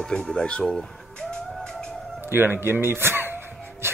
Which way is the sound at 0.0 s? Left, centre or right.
Centre.